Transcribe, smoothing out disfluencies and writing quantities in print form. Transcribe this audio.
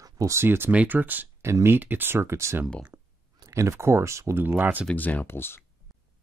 We'll see its matrix and meet its circuit symbol. And of course, we'll do lots of examples.